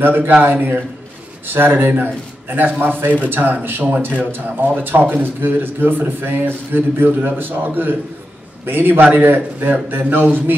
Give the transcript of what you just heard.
Another guy in there Saturday night. And that's my favorite time, is show and tell time. All the talking is good. It's good for the fans. It's good to build it up. It's all good. But anybody that knows me